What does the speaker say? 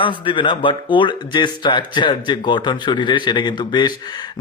Chance দিবে না, but ওর যে স্ট্রাকচার, যে গঠন শরীরে, সেটা কিন্তু বেশ।